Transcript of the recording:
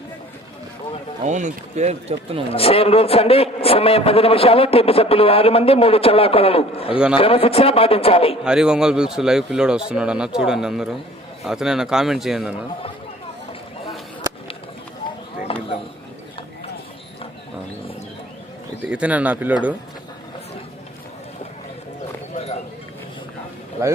అవును, పేరు చెప్తున్నాము. సేమ్ రూల్స్ అండి. సమయం 10 నిమిషాలు. టీం సభ్యులు 6 మంది, 3 చల్లాకొలలు. అదిగో. క్రమశిక్షణ పాటించాలి. హరి ఒంగోలు బుల్స్ లైవ్ పిల్లోడు వస్తున్నాడు అన్న, చూడండి అందరూ. అతనైనా కామెంట్ చేయండి అన్న. తెగిద్దాం. ఇతనే నా పిల్లోడు. లైవ్.